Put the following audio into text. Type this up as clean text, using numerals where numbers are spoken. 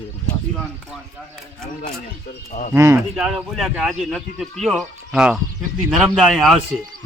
પીવાનું પાણી દાદા. દાદા બોલ્યા કે આજે નથી તો પીઓ. એક દી નર્મદા અહીંયા આવશે.